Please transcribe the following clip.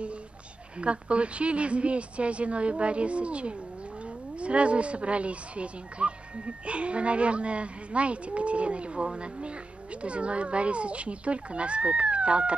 Как получили известие о Зиновии Борисовиче, сразу и собрались с Феденькой. Вы, наверное, знаете, Катерина Львовна, что Зиновий Борисович не только на свой капитал.